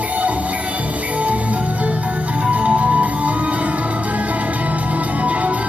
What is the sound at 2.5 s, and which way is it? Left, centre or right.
Music, right.